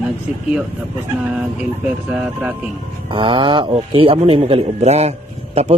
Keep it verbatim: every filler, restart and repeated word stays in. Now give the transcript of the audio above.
Nagsikyo tapos nag-helper sa trucking. Ah, okay. Amo na imo gali obra. Tapos.